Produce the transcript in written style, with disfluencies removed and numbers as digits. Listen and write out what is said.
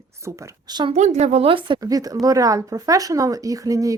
Супер. Шампунь для волосся від L'Oreal Professional, їх лінійка.